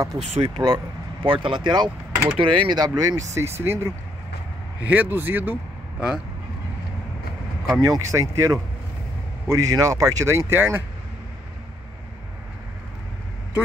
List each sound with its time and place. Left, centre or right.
0.0 s speech: right
1.2 s speech: right
2.3 s speech: right
3.0 s speech: right
3.3 s speech: right
4.8 s a man's voice: right
5.9 s speech: centre
7.8 s speech: right